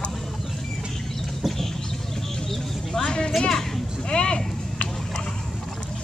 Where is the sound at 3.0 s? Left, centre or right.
Left.